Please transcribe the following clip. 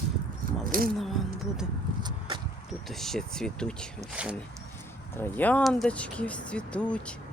Малина вон буде. Тут ще цвітуть. Ось вони. Трояндочки ось цвітуть.